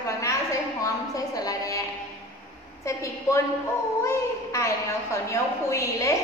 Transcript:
บักนาว ใส่หอม ใส่สะระแหน่ ใส่พริกป่น โอ้ย อ้ายเหนียวข้าวเหนียวคุยเลย